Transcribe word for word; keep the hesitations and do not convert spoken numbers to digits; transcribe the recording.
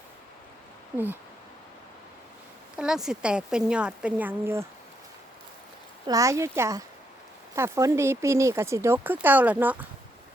นี่ กำลังสิแตกเป็นยอดเป็นหยังอยู่ หลายอยู่จ้ะ ถ้าฝนดีปีนี้ก็สิดกคือเก่าละเนาะ